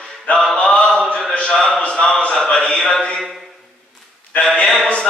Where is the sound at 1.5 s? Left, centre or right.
Centre.